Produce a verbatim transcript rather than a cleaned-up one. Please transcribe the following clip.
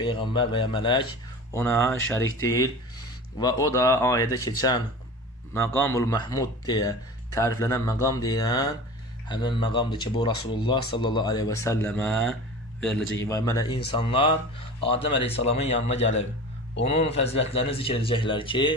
Peyğəmbər və ya mələk ona şərik deyil və o da ayədə keçən məqamul Məhmud deyə təriflənən məqam deyilən həmin məqamdır ki, bu Rasulullah sallallahu aleyhi və səlləmə veriləcək. Və mənə insanlar Adəm əleyhissalamın yanına gəlib onun fəzilətlərini zikr edəcəklər ki,